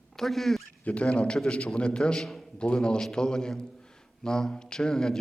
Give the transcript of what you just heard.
Так і дітей навчити, щоб вони теж були налаштовані на чинення.